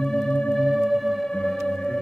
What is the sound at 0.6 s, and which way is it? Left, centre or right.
Music, centre.